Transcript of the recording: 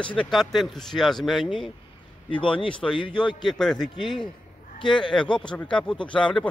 Είναι κατενθουσιασμένοι, οι γονείς το ίδιο και οι εκπαιδευτικοί και εγώ προσωπικά που το ξαναβλέπω.